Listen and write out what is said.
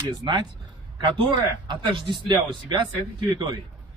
Или знать, которая отождествляла себя с этой территорией.